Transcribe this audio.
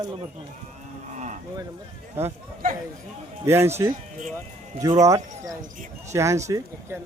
हां, 820886.